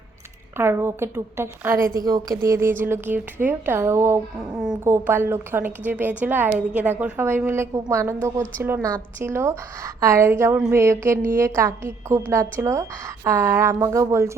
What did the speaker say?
আর ওকে টুকটাক, আর এদিকে ওকে দিয়ে দিয়েছিলো গিফট ফিফট, আর ও গোপাল লক্ষ্মী অনেক কিছু পেয়েছিলো। আর এদিকে দেখো সবাই মিলে খুব আনন্দ করছিল, নাচছিল। আর এদিকে আমার মেয়েকে নিয়ে কাকি খুব নাচছিল, আর আমাকেও বলছে।